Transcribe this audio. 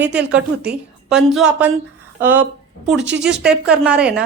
तेलकट होती, पण जो आपण पुढची जी स्टेप करणार आहे ना.